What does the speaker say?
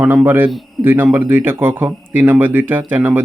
নম্বরে 2 নম্বরে 2টা ক খ, 3 নম্বরে 2টা, 4 নম্বরে।